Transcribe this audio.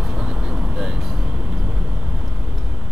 Olha bem 10.